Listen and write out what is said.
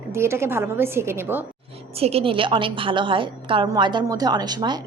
দিয়ে এটাকে ভালোভাবে ছেঁকে নেব। ছেঁকে নিলে অনেক ভালো হয়, কারণ ময়দার মধ্যে অনেক সময়